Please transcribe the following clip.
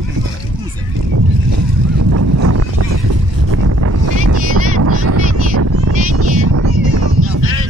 Menjél, látlak, menjél, menjél.